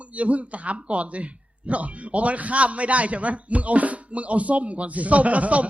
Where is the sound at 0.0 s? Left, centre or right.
Right.